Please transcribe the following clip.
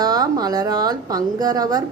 மலராள் பங்கரவர்.